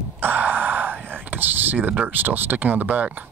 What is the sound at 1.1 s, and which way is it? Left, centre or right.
Speech, right.